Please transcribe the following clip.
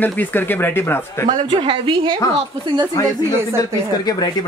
Piece करके variety बना सकते हैं। मतलब जो हैवी है वो आप सिंगल सिंगल भी ले सकते हैं। पीस करके वैरायटी।